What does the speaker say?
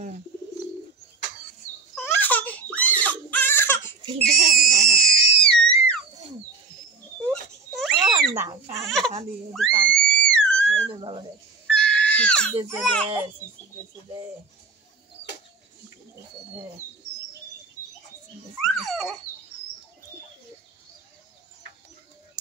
না, কাঁদে খালি, কাঁদে। ওরে বাবারে। শিশির দিয়েছে রে, শিশির দিয়েছে রে। শিশির দিয়েছে রে। শিশির দিয়েছে রে।